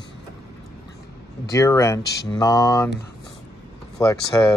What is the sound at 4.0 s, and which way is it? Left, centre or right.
Speech, centre.